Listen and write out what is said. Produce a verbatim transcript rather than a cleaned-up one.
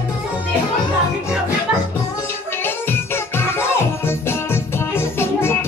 Dito, ang daming camera.